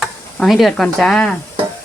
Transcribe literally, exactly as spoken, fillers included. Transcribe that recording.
เอาให้เดือดก่อนจ้า